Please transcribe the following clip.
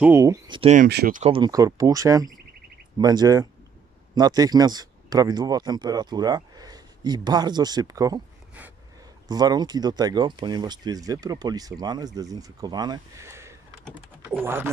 Tu, w tym środkowym korpusie, będzie natychmiast prawidłowa temperatura i bardzo szybko warunki do tego, ponieważ tu jest wypropolisowane, zdezynfekowane, ładne.